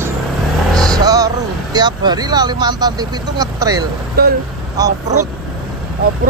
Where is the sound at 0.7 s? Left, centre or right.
Centre.